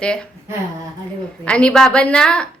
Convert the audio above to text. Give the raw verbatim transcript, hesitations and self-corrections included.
ते. हा, अरे बापरे. आणि बाबांना.